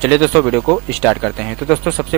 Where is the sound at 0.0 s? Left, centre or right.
Centre.